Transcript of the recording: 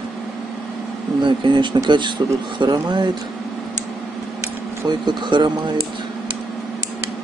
Да, конечно, качество тут хромает. Ой, как хромает.